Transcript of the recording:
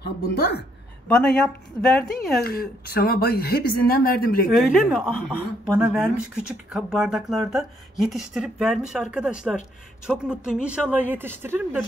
Ha bundan? Bana yap verdin ya. Sana hepsinden verdim renklerini. Öyle mi? Ah, ah, bana vermiş küçük bardaklarda yetiştirip vermiş arkadaşlar. Çok mutluyum. İnşallah yetiştiririm de.